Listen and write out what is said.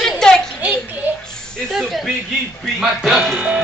It's a Big E beat. My Dougie.